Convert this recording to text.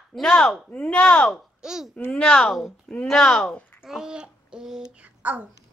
No, no, E. No, no. E. E. O.